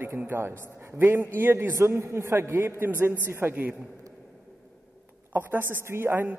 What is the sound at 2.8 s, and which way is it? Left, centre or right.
Speech, right.